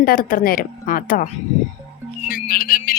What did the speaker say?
ഇത്ര നേരം അതാ. നിങ്ങൾ തമ്മിൽ.